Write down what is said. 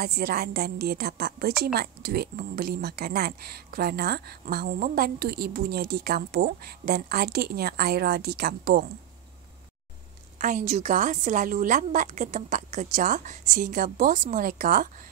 Baziran dan dia dapat berjimat duit membeli makanan kerana mahu membantu ibunya di kampung dan adiknya Aira di kampung. Ain juga selalu lambat ke tempat kerja sehingga bos mereka,